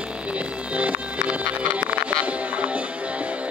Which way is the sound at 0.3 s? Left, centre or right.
Right.